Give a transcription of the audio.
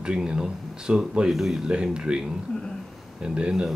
Drink, you know. So what you do, you let him drink, and then.